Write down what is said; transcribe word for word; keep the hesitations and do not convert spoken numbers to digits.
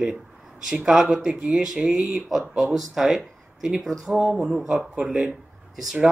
শিকাগোতে গিয়ে সেই অবস্থায় তিনি প্রথম অনুভব করলেন যে শ্রী।